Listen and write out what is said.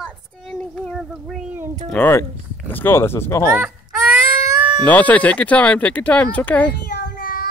Standing here in the rain and All right, let's go. Let's go home. No, it's okay. Take your time. Take your time. It's okay.